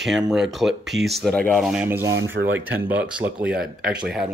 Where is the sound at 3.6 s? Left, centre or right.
Right.